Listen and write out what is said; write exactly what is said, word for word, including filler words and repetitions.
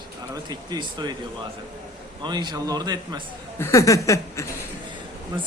Araba tekli istop ediyor bazen. Ama inşallah orada etmez. Nasıl?